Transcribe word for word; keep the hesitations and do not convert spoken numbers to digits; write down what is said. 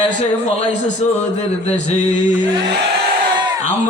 এসে ফলাইছে সৌদির দেশে। আমরা।